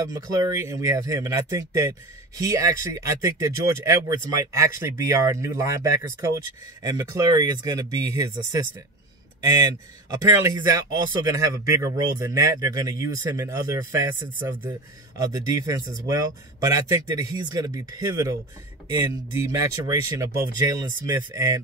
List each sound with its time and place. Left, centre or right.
0.0 s speech: centre
10.2 s speech: centre